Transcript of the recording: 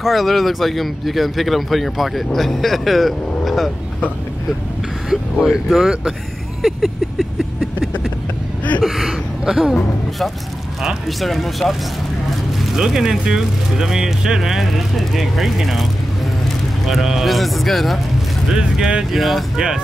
Car literally looks like you can pick it up and put it in your pocket. Wait, do it. Shops? Huh? You still gonna move shops? Looking into, because I mean, shit, man, this is getting crazy now. But business is good, huh? Business is good, you know. Yeah.